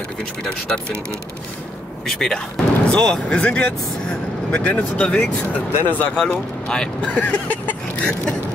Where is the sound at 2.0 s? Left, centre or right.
Centre; by 6.1 s left.